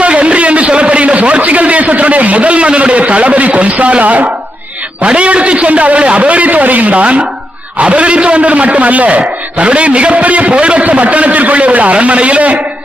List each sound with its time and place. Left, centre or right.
0.0 s a man's voice: right